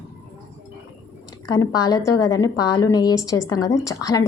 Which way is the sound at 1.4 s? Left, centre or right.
Centre.